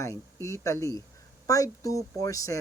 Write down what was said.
Italy, 5247.